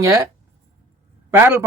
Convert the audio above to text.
நீங்கள் பேரல்.